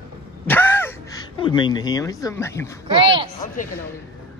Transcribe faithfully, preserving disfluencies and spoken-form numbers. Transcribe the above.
We mean to him. He's a mean boy. Chris! I'm picking on him.